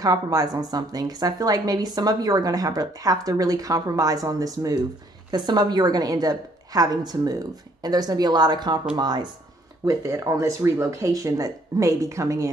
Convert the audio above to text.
Compromise on something, because I feel like maybe some of you are going to have to really compromise on this move, because some of you are going to end up having to move, and there's going to be a lot of compromise with it on this relocation that may be coming in.